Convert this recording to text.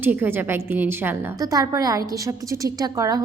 ঠিক হয়ে যাবে একদিন ইনশাআল্লাহ। তো তারপরে আর কি সবকিছু ঠিকঠাক করা।